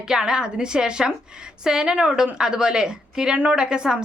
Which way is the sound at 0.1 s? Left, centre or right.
Centre.